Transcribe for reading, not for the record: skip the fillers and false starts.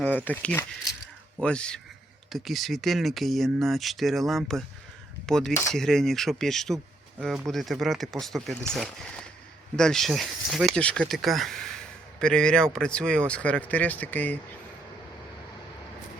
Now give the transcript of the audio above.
Такі ось такі світильники є на 4 лампи по 200 гривень. Якщо 5 штук будете брати, по 150. Далі витяжка така. Перевіряв, працює, ось характеристики її.